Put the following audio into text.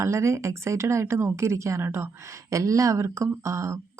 വളരെ എക്സൈറ്റഡ് ആയിട്ട് നോക്കിയിരിക്കുകയാണ് കേട്ടോ. എല്ലാവർക്കും.